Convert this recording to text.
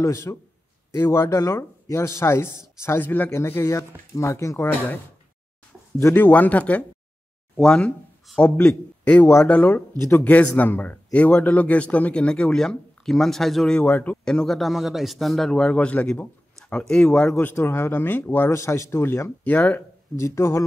লৈছোঁ। এই ৱাৰডালৰ ইয়াৰ চাইজবিলাক এনেকৈ ইয়াত মাৰ্কিং কৰা যায়। যদি 1 থাকে, 1 অব্লিক এই ৱাৰডালৰ যিটো গেজ নাম্বাৰ, এই ৱাৰডালৰ গেজটো আমি কেনেকৈ উলিয়াম, কিমান চাইজৰ এই ৱাৰটো, এনেকুৱা এটা আমাক এটা ষ্টেণ্ডাৰ্ড ৱাৰ গজ লাগিব আৰু এই ৱাৰ গজটোৰ সহায়ত আমি ৱাৰৰ চাইজটো উলিয়াম। ইয়াৰ যিটো হ'ল।